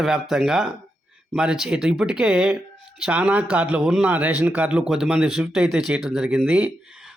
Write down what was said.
వ్యాప్తంగా మరి చేయటం ఇప్పటికే చాలా కార్డులు ఉన్న రేషన్ కార్డులు కొద్దిమంది షిఫ్ట్ అయితే చేయటం జరిగింది.